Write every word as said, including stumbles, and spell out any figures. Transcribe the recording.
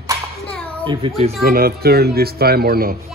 No. If it is gonna turn this time or not.